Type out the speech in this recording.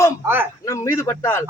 நம் மீது பட்டால்.